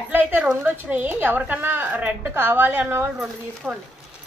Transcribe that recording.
అయితే రెండు వచ్చినాయి. ఎవరికన్నా రెడ్ కావాలి అన్న వాళ్ళు రెండు తీసుకోండి.